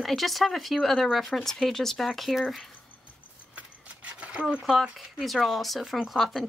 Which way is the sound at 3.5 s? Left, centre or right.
Right.